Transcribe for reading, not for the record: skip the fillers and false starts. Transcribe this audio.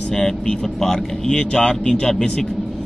है, P for park है। ये तीन चार बेसिक।